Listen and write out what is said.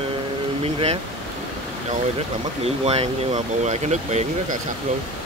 Miếng rác rồi rất là mất mỹ quan, nhưng mà bù lại cái nước biển rất là sạch luôn.